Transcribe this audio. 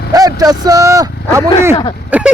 এই চাচা, আমুনি।